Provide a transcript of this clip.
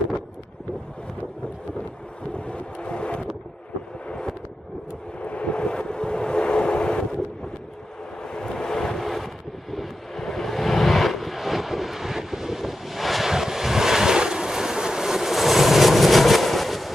(no speech)